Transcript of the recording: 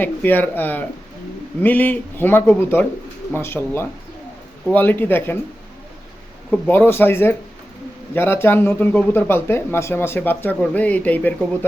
এক পেয়ার মিলি হোমা কবুতর, মাশাল্লাহ কোয়ালিটি দেখেন, খুব বড় সাইজের। যারা চান নতুন কবুতর পালতে, মাসে মাসে বাচ্চা করবে এই টাইপের কবুতর।